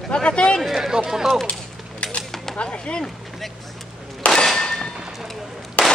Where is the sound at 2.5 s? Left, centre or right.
Left.